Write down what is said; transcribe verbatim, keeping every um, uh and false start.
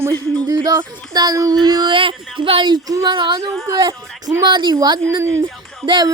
힘들어. 난 우유에 주말이 주말 안 오고 주말이 왔는데.